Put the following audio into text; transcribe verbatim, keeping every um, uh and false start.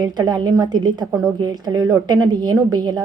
ಹೇಳ್ತಾಳೆ, ಅಲ್ಲಿ ಮತ್ತು ಇಲ್ಲಿ ತಗೊಂಡೋಗಿ ಹೇಳ್ತಾಳೆ. ಇವಳು ಹೊಟ್ಟೆನಲ್ಲಿ ಏನೂ ಬೇಯಲ್ಲ.